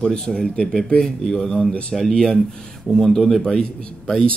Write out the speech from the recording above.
Por eso es el TPP, digo, donde se alían un montón de países.